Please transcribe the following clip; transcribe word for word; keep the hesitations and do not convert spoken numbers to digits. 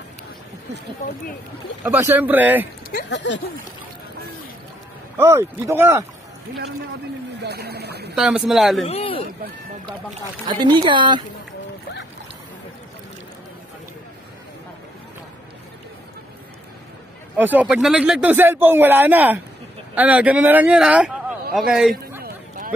Aba, syempre. Hoy, dito ka. Dito tayo mas malalim. Ate Mika. Oh, so pag nalaglag tong cellphone, wala na. Ano, ganun na lang yun ha? Okay.